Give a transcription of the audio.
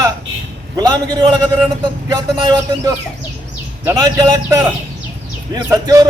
ಗುಲಾಮಗಿರಿ ಒಳಗದ್ರೇನಂತ ಕೇಳ್ತಾನ. ಇವತ್ತಿನ ದಿವಸ ಜನ ಕೇಳಾಕ್ತಾರ. ಈ ಸಚಿವರು.